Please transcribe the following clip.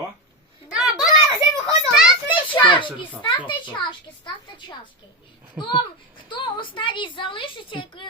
Да, ставте чашки, ставте Стоп, стоп, стоп. чашки, ставте чашки. Хто останній залишиться, який